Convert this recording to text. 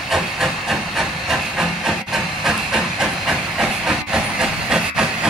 (no speech)